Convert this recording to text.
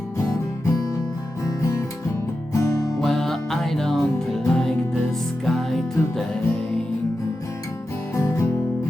Well, I don't like the sky today.